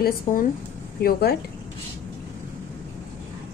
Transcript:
Spoon yogurt.